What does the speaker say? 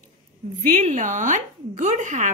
We learn good habits.